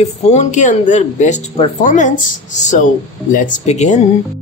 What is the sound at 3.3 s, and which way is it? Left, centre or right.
Speech, left.